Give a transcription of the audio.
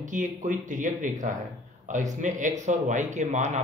की एक कोई तिर्यक रेखा है और इसमें x और y के मान।